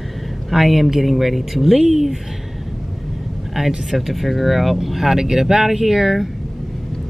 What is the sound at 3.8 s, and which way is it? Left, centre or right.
Speech, centre.